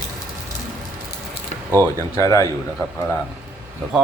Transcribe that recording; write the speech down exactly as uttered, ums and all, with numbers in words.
โอ้ยังใช้ได้อยู่นะครับข้างล่าง